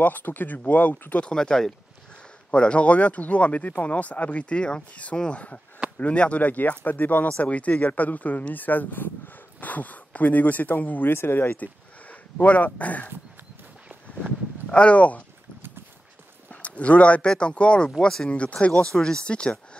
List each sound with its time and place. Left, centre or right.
0.0 s speech: left
1.2 s speech: centre; by 11.5 s left
11.5 s speech: left
14.7 s speech: left
16.4 s a sound: left
17.3 s speech: centre
18.3 s speech: left